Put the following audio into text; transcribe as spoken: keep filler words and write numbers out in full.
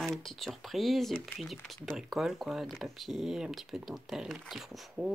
Une petite surprise, et puis des petites bricoles, quoi, des papiers, un petit peu de dentelle, des petits froufrous.